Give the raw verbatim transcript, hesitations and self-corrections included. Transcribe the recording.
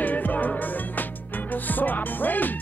So I pray.